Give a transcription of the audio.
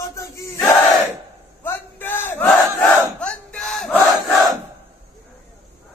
Vande Mataram! Vande Mataram!